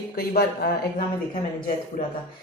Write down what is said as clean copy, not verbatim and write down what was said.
कई बार एग्जाम में देखा है मैंने जैतपुरा का।